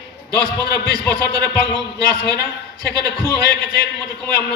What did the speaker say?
10, 15, 20 বছর ধরে পাংখং নাচ হয় না, সেখানে খুন হয়ে গেছে, এর মধ্যে আমরা।